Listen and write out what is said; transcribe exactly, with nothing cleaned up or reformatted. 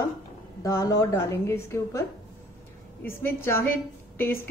दाल और डालेंगे इसके ऊपर। इसमें चाहे टेस्ट।